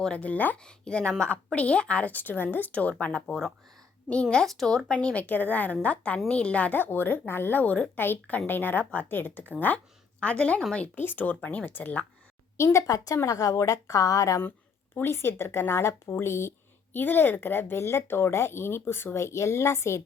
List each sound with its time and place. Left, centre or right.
0.0 s a woman's voice: centre
10.9 s speech: left
12.5 s a woman's voice: left
14.9 s speech: left